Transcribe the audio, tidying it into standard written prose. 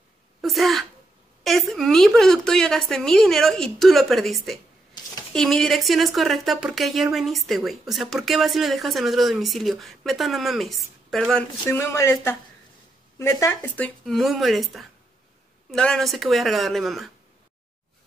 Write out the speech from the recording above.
O sea, es mi producto, yo gasté mi dinero y tú lo perdiste. Y mi dirección es correcta porque ayer veniste, güey. O sea, ¿por qué vas y lo dejas en otro domicilio? Neta, no mames. Perdón, estoy muy molesta. Neta, estoy muy molesta. Ahora no sé qué voy a regalarle a mamá.